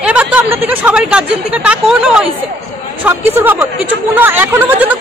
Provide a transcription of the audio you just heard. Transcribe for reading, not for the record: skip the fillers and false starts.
এবার তো আমরা থেকে সবার গার্জেন থেকে টাকাও নেওয়া হয়েছে সব কিছুর বাবদ, কিছু কোনো এখনো পর্যন্ত।